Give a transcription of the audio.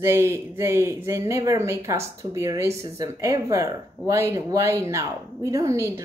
They never make us to be racism ever. Why now? We don't need.